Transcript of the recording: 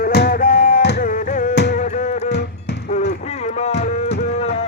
जय देव जय देव, तुळशी माळ.